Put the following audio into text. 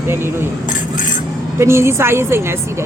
တယ်လီတို့တနင်္ကြီးစားရေးစိတ်လည်းစီတယ်။